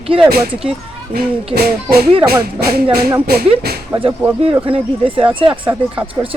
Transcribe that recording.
কী রে বলছে কি কিরে প্রবীর, আমার ভাগিন জামের নাম প্রবীর, বলছে প্রবীর ওখানে বিদেশে আছে, একসাথে কাজ করছে।